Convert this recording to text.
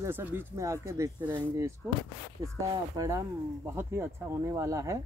जैसा बीच में आके देखते रहेंगे इसको, इसका परिणाम बहुत ही अच्छा होने वाला है।